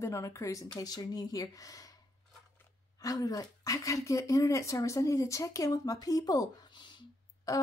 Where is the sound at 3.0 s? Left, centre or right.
Left.